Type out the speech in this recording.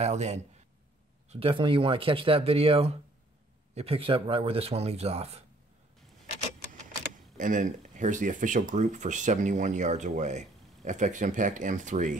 Dialed in. So definitely you want to catch that video. It picks up right where this one leaves off. And then here's the official group for 71 yards away. FXImpact M3.